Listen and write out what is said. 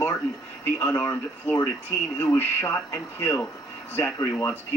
Martin, the unarmed Florida teen who was shot and killed. Zachary wants people.